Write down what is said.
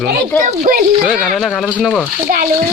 घालायला घालतच नको. घालून.